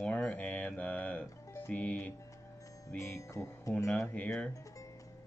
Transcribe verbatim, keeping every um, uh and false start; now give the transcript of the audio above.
More and uh, see the kahuna here.